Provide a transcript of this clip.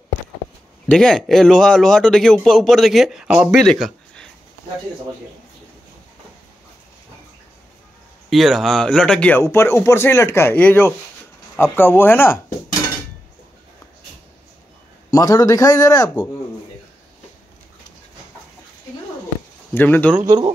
देखें ये लोहा तो देखिए, ऊपर ऊपर देखिए, हम अब भी देखा। हाँ, ठीक है, समझ गया। ये रहा, हाँ, लटक गया ऊपर, ऊपर से ही लटका है। ये जो आपका वो है ना, माथा तो दिखाई दे रहा है आपको। जब ধরবো।